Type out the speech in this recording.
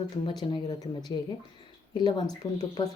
ತುಂಬ ಚೆನ್ನಾಗಿರುತ್ತೆ ಮಜ್ಜಿಗೆಗೆ. ಇಲ್ಲ ಒಂದು ಸ್ಪೂನ್ ತುಪ್ಪ.